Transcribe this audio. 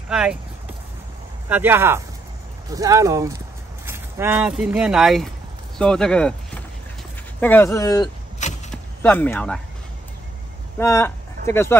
嗨，大家好，我是阿龙。那今天来说这个是蒜苗啦。那这个蒜。